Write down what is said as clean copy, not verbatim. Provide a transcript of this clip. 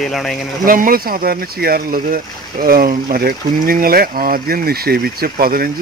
എങ്ങനെയാണ്? നമ്മൾ സാധാരണ ചെയ്യാറുള്ളത് മറ്റേ കുഞ്ഞുങ്ങളെ ആദ്യം നിക്ഷേപിച്ച് 15